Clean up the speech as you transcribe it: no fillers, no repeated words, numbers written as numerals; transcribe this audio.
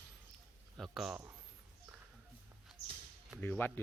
แล้วก็ หรือวัดอยู่